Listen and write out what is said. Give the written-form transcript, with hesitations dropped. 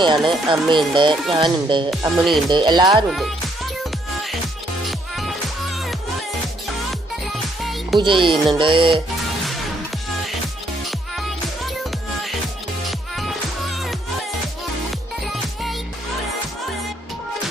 അമ്മയുണ്ട്, ഞാനുണ്ട്, അമ്മണിയുണ്ട്, എല്ലാവരും ഉണ്ട്. പൂജ ചെയ്യുന്നുണ്ട്.